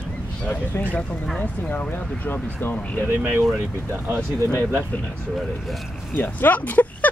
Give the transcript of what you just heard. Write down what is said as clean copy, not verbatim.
Okay. I think that on the nesting area, the job is done already. Yeah, they may already be done. Oh, I see, they may have left the nest already, yeah. Yes.